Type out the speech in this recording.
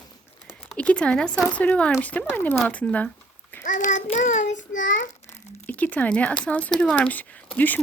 İki tane asansörü varmış değil mi annem altında? Anlamamışlar. İki tane asansörü varmış.